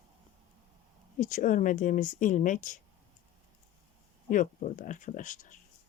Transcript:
Hiç örmediğimiz ilmek yok burada arkadaşlar.